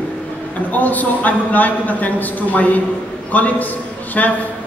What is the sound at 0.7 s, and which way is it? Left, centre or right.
A man's voice, left.